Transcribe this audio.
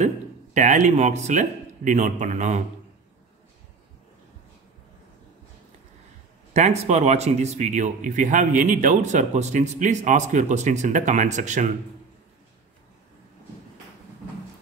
Tally மார்க்ஸில் denote பண்ணணும். Thanks for watching this video. If you have any doubts or questions, please ask your questions in the comment section.